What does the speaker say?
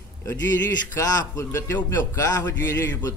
Eu dirijo carro, eu tenho o meu carro, eu dirijo.